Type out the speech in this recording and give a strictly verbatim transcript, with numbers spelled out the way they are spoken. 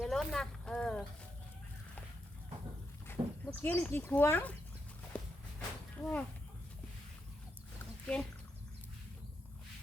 ดี๋ยวล้นนะเออ เมื่อกี้นี่กี่ขวง โอ้ โอเค.